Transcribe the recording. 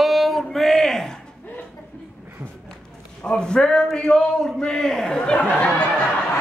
Old man. A very old man.